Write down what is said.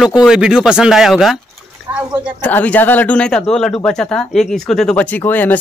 लोग को ये वीडियो पसंद आया होगा। तो अभी ज़्यादा लड्डू नहीं था, 2 लड्डू बचा था, एक इसको दे दो बच्ची को, हमेशा।